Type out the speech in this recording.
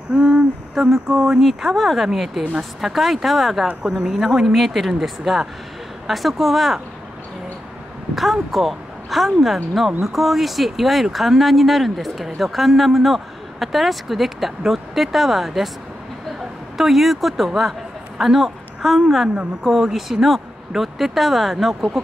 向こうにタワーが見えています。高いタワーがこの右の方に見えてるんですが、あそこは、漢江ハンガンの向こう岸、いわゆる江南になるんですけれど、カンナムの新しくできたロッテタワーです。ということは、あのハンガンの向こう岸のロッテタワーのここ